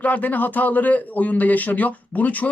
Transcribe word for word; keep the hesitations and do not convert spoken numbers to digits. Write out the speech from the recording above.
Dene hataları oyunda yaşanıyor. Bunu çöz.